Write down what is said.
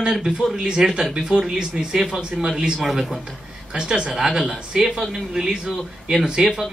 Before release ಹೇಳ್ತಾರೆ, before release ನೀವು safe ಆಗಿ ಸಿನಿಮಾ ರಿಲೀಸ್ ಮಾಡಬೇಕು ಅಂತ. ಕಷ್ಟ ಸರ್, ಆಗಲ್ಲ. ಸೇಫ್ ಆಗಿ ನಿಮ್ಗೆ ರಿಲೀಸು ಏನು ಸೇಫ್ ಆಗಿ.